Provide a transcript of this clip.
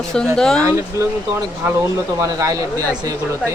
সুন্দর। আইলেট গুলো কিন্তু অনেক ভালো, উন্নত মানের আইলেট দেওয়া আছে এগুলোতে।